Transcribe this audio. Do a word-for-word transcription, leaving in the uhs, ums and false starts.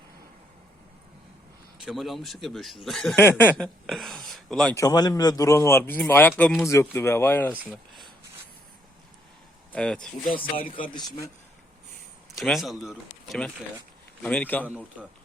Kemal almıştık ya beş yüz lira. Ulan Kemal'in bile drone'u var. Bizim ayakkabımız yoktu be, vay anasını. Evet. Buradan Salih kardeşime Kime? el sallıyorum. Kime? Amerika'ya. Amerika. Benim ortağı.